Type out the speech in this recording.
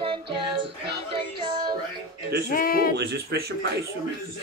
This is cool. Is this Fisher Price?